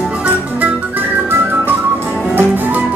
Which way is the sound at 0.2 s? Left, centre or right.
Right.